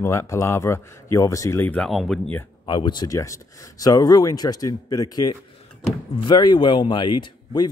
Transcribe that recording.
All that palaver, you obviously leave that on, wouldn't you? I would suggest. So a real interesting bit of kit, very well made.